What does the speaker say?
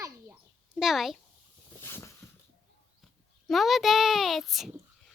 Давай. Молодець.